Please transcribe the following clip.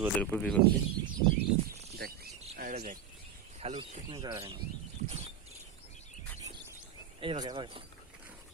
ওদের উপর বিপদ। দেখ, এটা দেখ, খালি উঠতে না যায় না। এই বাগে বাগে।